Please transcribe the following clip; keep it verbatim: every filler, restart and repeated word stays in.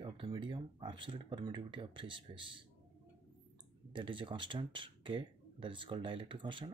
Of the medium, absolute permittivity of free space. That is a constant K, that is called dielectric constant.